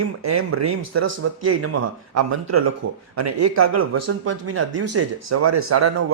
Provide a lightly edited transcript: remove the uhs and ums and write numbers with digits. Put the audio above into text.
એમ રીમ સરસ્વત્યય નમઃ આ મંત્ર લખો અને એ કાગળ વસંત પંચમીના દિવસે જ સવારે 9:30.